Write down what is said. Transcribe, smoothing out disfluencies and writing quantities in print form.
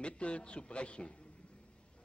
Mittel zu brechen.